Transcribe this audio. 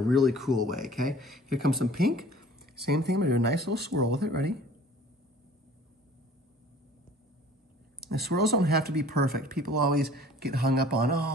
Really cool way, okay? Here comes some pink. Same thing, I'm gonna do a nice little swirl with it, ready? The swirls don't have to be perfect. People always get hung up on, oh,